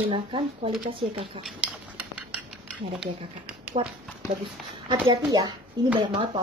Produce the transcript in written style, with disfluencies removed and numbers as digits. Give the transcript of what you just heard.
Menggunakan kualitas YKK. Merek YKK. Kuat, bagus. Hati-hati ya, ini banyak banget.